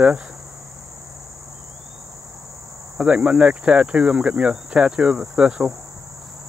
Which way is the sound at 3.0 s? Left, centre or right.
Centre.